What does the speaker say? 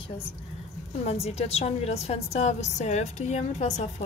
Und man sieht jetzt schon, wie das Fenster bis zur Hälfte hier mit Wasser voll.